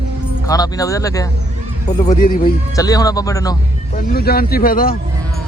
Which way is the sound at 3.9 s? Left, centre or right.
Left.